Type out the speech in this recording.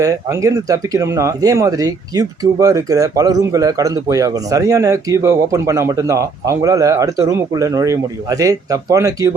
அங்கிருந்து தப்பிக்கணும்னா இதே மாதிரி கியூப் கியூபா இருக்கிற பல ரூம்களை கடந்து போயாகணும். சரியான கியூபை ஓபன் பண்ணா மட்டும்தான் அவங்களால அடுத்த ரூமுக்குள்ள நுழைய முடியும். அதே தப்பான கியூபை